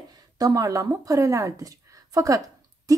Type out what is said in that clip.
damarlanma paraleldir. Fakat dik